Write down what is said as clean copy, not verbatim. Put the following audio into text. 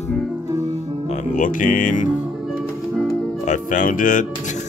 I'm looking. I found it.